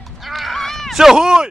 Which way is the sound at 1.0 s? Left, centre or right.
Centre.